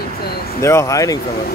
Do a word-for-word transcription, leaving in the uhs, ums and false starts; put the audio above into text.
They're all hiding from us.